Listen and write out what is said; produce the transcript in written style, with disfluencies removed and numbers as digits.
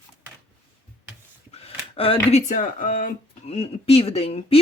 Дивіться, південь.